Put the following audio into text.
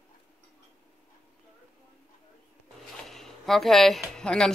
Okay, I'm going to